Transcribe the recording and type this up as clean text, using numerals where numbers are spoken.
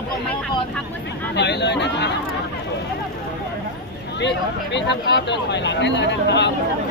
ถอยเลยนะครับ พี่ช่างภาพเดินถอยหลังได้เลยนะครับ